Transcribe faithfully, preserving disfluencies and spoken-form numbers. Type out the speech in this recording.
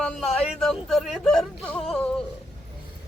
नाही दम तरी धरतो.